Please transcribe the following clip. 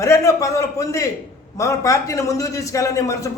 మరెన్నో పదవులు పొంది మన పార్టీని ముందుకు తీసుకెళ్ళాలని మనసు.